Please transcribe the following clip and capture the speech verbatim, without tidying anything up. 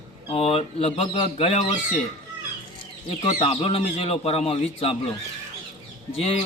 અ, લગભગ ગયા વર્ષે એક તાંભલો નમી ગયેલો પરામાં, વીજ થાંભલો, જે.